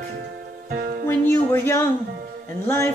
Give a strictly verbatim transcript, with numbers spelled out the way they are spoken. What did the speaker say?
When you were young and life.